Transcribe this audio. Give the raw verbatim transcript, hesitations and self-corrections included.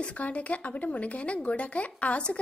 Skirt එක අපිට මුණ ගැහෙන ගොඩක් අය ආස.